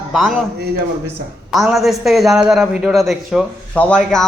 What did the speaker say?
এই যে আমার ভিসা। বাংলাদেশ থেকে যারা যারা ভিডিওটা দেখছো সবাইকে।